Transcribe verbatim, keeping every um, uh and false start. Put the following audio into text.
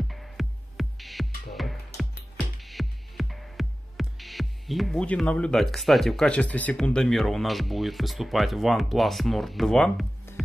Так. И будем наблюдать. Кстати, в качестве секундомера у нас будет выступать OnePlus Nord два.